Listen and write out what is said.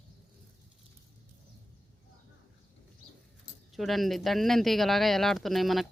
చూడండి దండెం తీగలాగా ఎలాడుతున్నాయి మనకు.